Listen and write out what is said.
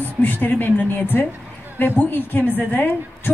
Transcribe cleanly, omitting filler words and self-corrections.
Müşteri memnuniyeti ve bu ilkemize de çok